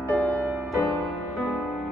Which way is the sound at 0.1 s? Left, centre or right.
Centre.